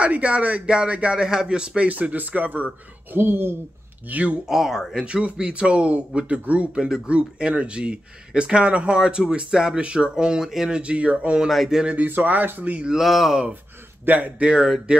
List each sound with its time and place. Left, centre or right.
0.0 s speech: right
1.8 s speech: right
3.2 s speech: right
4.1 s speech: right
4.5 s speech: centre
5.0 s speech: right
9.8 s speech: right
10.8 s speech: right
11.4 s speech: centre
11.8 s speech: right
12.1 s speech: right
12.9 s speech: centre
14.0 s speech: right
14.4 s speech: centre